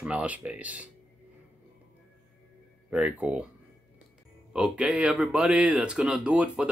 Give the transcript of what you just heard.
From outer space. Very cool. Okay, everybody, that's gonna do it for the